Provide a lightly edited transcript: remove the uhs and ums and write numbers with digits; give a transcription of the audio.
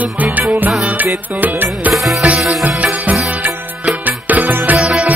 පිපුණා දෙතොල දිගේ.